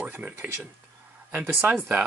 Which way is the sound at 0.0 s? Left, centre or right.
Right.